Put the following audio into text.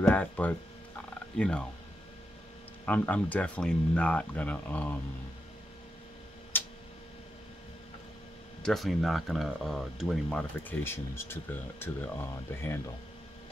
That, but you know, I'm definitely not gonna do any modifications to the handle.